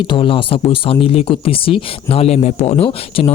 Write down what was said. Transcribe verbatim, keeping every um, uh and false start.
ဒေါ်လာရှာဖွေစားနည်းလေးကိုသိရှိနားလည်မယ်ပေါ့နော်ကျွန်တော်။